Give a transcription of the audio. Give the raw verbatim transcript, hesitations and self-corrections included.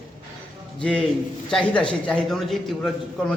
যে চাহিদা, সেই চাহিদা অনুযায়ী ত্রিপুরা কর্ম।